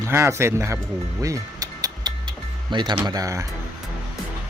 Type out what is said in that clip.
5 เซนนะครับ โอ้โห ไม่ธรรมดา